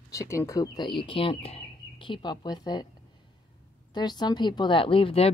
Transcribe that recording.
chicken coop that you can't keep up with it. There's some people that leave their